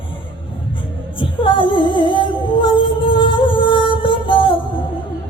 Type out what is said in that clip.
ฉันวันนาแม่นม